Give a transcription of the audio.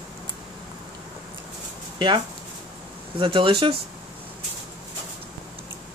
Yeah? Is that delicious?